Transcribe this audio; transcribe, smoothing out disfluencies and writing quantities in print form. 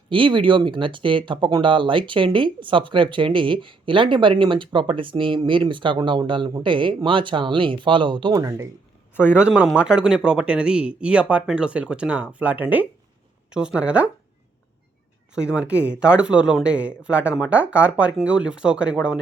ఈ వీడియో మీకు నచ్చితే తప్పకుండా లైక్ చేయండి, సబ్స్క్రైబ్ చేయండి. ఇలాంటి మరిన్ని మంచి ప్రాపర్టీస్ని మీరు మిస్ కాకుండా ఉండాలనుకుంటే మా ఛానల్ని ఫాలో అవుతూ ఉండండి. సో ఈరోజు మనం మాట్లాడుకునే ప్రాపర్టీ అనేది ఈ అపార్ట్మెంట్లో సేల్కి వచ్చిన ఫ్లాట్ అండి. చూస్తున్నారు కదా. సో ఇది మనకి థర్డ్ ఫ్లోర్లో ఉండే ఫ్లాట్ అనమాట. Car parking, lift సౌకర్యం కూడా.